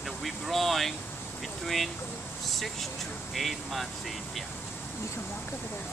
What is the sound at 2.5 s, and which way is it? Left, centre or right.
Speech, centre.